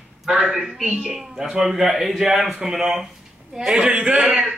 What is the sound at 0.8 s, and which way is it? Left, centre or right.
Speech, right.